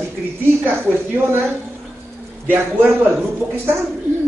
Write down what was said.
Y critica, cuestiona de acuerdo al grupo que están.